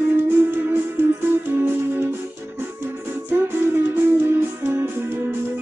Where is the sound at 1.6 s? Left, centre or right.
Right.